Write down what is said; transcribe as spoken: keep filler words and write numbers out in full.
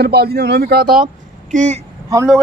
पाल जी ने उन्होंने भी कहा था कि हम लोग।